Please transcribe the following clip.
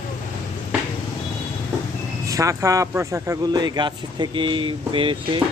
শাখা প্রশাখাগুলো এই গাছ থেকেই বেড়েছে।